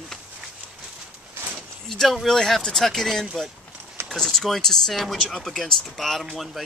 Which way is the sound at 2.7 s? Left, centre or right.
Centre.